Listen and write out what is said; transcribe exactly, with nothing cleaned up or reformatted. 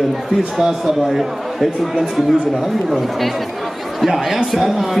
Viel Spaß dabei. Hältst du das ganze Gemüse in der Hand oder? Ja, erst einmal.